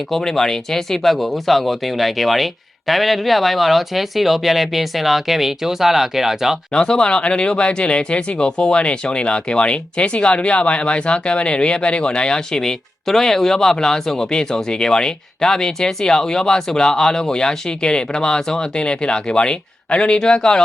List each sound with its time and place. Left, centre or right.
0.1 s speech: centre
6.7 s speech: centre